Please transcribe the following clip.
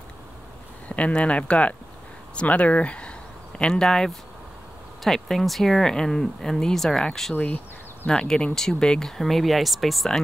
And then I've got some other endive type things here, and these are actually not getting too big, or maybe I spaced the